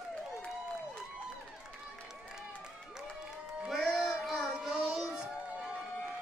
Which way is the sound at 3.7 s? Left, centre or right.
Centre.